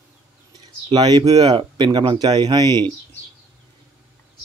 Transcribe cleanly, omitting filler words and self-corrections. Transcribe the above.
ไลค์เพื่อเป็นกำลังใจให้